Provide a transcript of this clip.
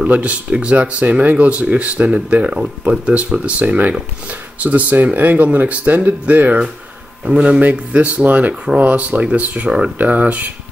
Like just exact same angle, just extend it there. I'll put this for the same angle. So the same angle, I'm going to extend it there. I'm going to make this line across like this, just our dash.